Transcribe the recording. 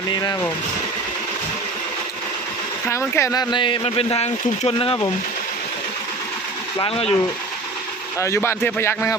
นี้นะครับผม ทางมันแคบนะในมันเป็นทางชุมชนนะครับผม ร้านก็อยู่บ้านเทพยักษ์นะครับ